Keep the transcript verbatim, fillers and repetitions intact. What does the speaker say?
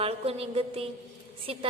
બાળકોની ગતિ. સીતા.